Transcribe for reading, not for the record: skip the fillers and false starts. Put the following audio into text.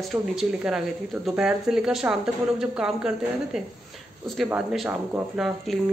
Stove नीचे लेकर आ गई थी। तो दोपहर से लेकर शाम तक वो लोग जब काम करते रहते थे, उसके बाद में शाम को अपना क्लीनिंग।